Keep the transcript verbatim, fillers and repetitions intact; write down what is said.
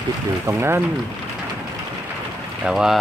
ทิตย์อยู่ตรงนั้น แต่ว่า